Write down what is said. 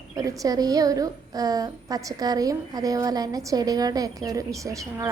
ഒരു ചെറിയ ഒരു പച്ചക്കറിയും അതേപോലെ തന്നെ ചെടികളുടെയൊക്കെ ഒരു വിശേഷങ്ങളാണ്.